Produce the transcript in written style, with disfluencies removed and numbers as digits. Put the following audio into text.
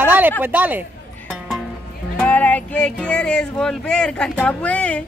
Dale, pues dale. ¿Para qué quieres volver? Canta pues.